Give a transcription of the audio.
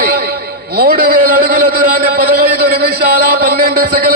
3000 అడుగుల దూరాన్ని 15 నిమిషాల 12 సెకండ్ల.